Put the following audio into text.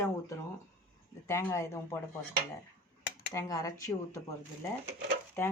ஊற்றுறோம். இந்த தேங்காய் எதுவும் போட போகிறதில்ல, தேங்காய் அரைச்சி ஊற்ற போகிறதில்ல.